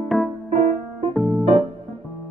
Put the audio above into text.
(no speech)